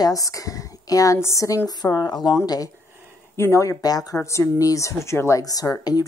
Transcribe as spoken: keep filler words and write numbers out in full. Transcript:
Desk and sitting for a long day, you know your back hurts, your knees hurt, your legs hurt, and you